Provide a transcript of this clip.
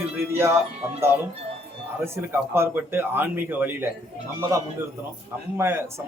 ரீதியாக வந்தாலும் அரசியலுக்கு அப்பாற்பட்டு ஆன்மீக வழியில நம்ம தான் முன்னிறுத்தணும். நம்ம.